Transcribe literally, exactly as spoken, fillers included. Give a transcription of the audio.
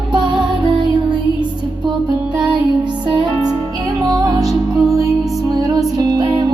Падає листя, попадає в серце, і може колись ми розгребемо.